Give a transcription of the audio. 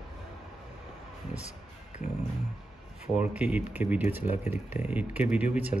इसका 4K 8K video चला के देखते हैं। 8K video भी चल।